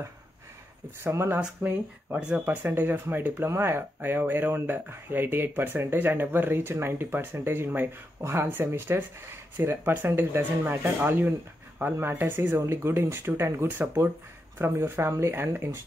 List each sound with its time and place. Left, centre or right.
1.0 s speech: right
1.4 s speech: centre; by 15.8 s right